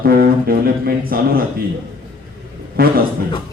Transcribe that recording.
तो डेव्हलपमेंट चालू राहते, होत असते.